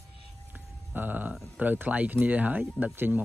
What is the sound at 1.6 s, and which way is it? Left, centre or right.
Speech, right.